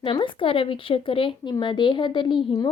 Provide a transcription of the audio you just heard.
ನಮಸ್ಕಾರ ವೀಕ್ಷಕರೇ, ನಿಮ್ಮ ದೇಹದಲ್ಲಿ.